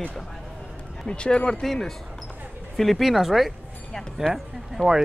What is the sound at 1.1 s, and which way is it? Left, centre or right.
Speech, left.